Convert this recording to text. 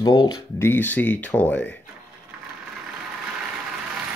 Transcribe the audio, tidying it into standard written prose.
Volt DC toy.